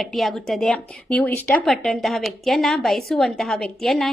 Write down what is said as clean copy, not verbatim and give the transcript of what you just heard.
ಗಟ್ಟಿಯಾಗುತ್ತದೆ. ನೀವು ಇಷ್ಟಪಟ್ಟಂತಹ ವ್ಯಕ್ತಿಯನ್ನ, ಬಯಸುವಂತಹ ವ್ಯಕ್ತಿಯನ್ನ.